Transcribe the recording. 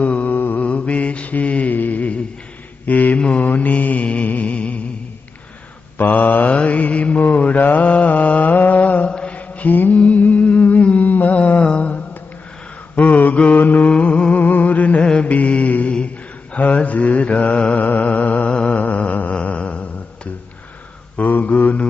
ভালোবেসে এ মনে পাই মোরা হিম্মত। ওগো নূর নবী হযরত, ওগো।